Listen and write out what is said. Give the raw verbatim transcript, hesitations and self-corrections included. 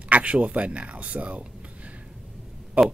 actual fun now. So, oh,